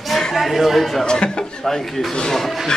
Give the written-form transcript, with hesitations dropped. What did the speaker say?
See you later. Thank you so much.